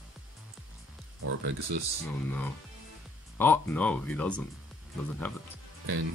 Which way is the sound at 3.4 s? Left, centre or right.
Centre.